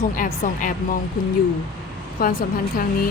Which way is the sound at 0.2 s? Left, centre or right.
Left.